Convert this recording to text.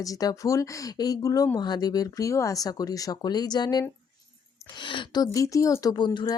অপরাজিতা ফুল, এইগুলো মহাদেবের প্রিয়, আশা করি সকলেই জানেন। তো দ্বিতীয়ত বন্ধুরা,